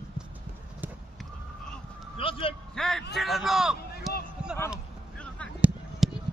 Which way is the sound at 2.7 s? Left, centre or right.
Centre.